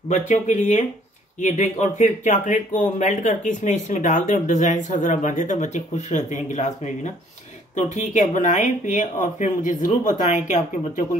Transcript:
बच्चों के लिए ये ड्रिंक। और फिर चॉकलेट को मेल्ट करके इसमें डाल दें और डिज़ाइन सा ज़रा बन जाता है, बच्चे खुश रहते हैं गिलास में भी ना। तो ठीक है, बनाएं पिए और फिर मुझे ज़रूर बताएं कि आपके बच्चों को।